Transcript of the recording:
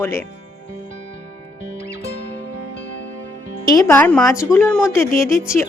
বলে। এবার মাছগুলোর মধ্যে দিয়ে দিচ্ছি